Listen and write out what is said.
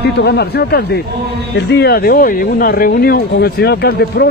Tito Gamarra. Señor alcalde, el día de hoy en una reunión con el señor alcalde.